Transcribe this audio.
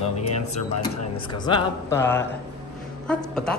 Know the answer by the time this goes up, but that's